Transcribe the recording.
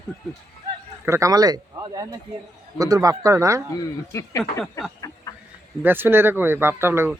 কেটা কামালে কতদূর বাপ করে না ব্যাটসম্যান এরকমই বাপটা।